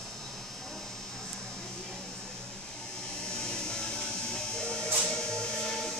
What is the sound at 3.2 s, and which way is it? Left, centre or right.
Music, centre.